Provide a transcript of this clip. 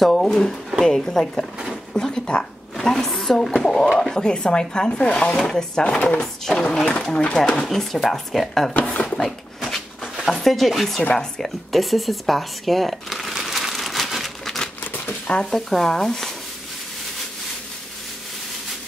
So big. Like, look at that. That is so cool. Okay, so my plan for all of this stuff is to make Enrique an Easter basket of like a fidget Easter basket. This is his basket at the grass.